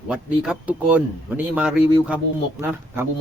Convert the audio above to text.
หวัดดีครับทุกคน วันนี้มารีวิวคาบูหมกนะคาบู